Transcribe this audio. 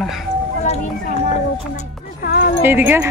এইদিকে।